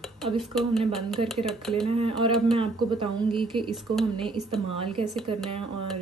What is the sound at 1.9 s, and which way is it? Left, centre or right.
Speech, centre.